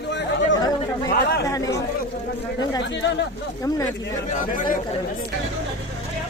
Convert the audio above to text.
હવે હું તમને બધાને ગંગાજી, યમુનાજીના દર્શન કરાવીશ.